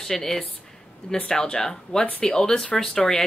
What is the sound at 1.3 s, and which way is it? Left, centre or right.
Speech, left.